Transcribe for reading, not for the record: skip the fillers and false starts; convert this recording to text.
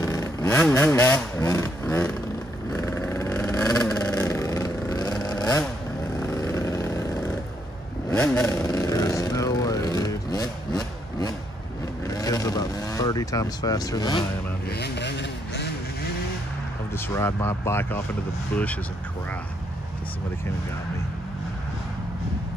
There's no way, dude. That kid's about 30 times faster than I am out here. I'll just ride my bike off into the bushes and cry till somebody came and got me.